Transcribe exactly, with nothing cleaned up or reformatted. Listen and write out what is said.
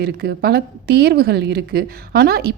இருக்குது, பல தேர்வுகள் இருக்குது. ஆனால்.